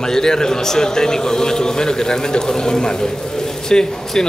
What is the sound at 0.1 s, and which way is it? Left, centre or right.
A man's voice, left.